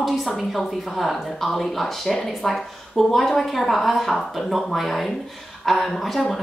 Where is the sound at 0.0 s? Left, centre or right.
Centre.